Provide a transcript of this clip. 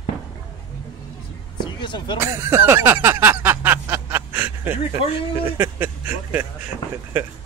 ¿Sigues enfermo? Are you recording me, güey?